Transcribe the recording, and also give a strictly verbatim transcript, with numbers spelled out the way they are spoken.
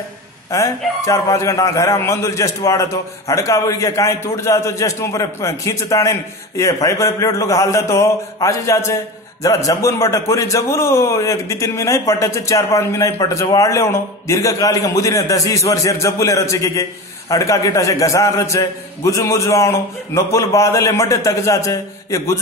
हैं चार पांच घंटा घर मंदुल जस्ट वाड़तो हड़का के काई टूट जातो जस्ट ऊपर खींच ताणे ये फाइबर प्लेट लोग हाल तो आज जाचे जरा जबून बट कोरी जबूल एक दी तीन महीना ही पटच चार पांच महीना ही पटच वाड़ले होणो दीर्घकालिक मुदिने दस बीस वर्ष जब्बुले रचे के के हड़का गिटा से घसान रचे गुजु मुजु आवणो नपुल बादले मटे तक जाचे ये गुजु।